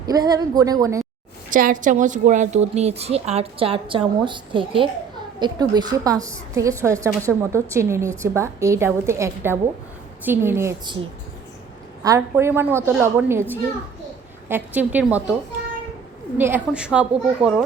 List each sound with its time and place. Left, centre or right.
0.0 s a woman's voice: centre
1.5 s a woman's voice: right; by 10.9 s centre
12.0 s a woman's voice: centre
14.4 s a woman's voice: centre
16.4 s a woman's voice: centre